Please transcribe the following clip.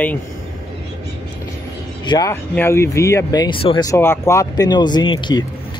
Já me alivia bem se eu ressolar quatro pneuzinhos aqui.